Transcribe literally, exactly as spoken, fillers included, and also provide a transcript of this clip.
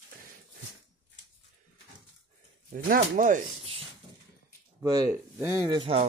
There's not much, but dang, this house.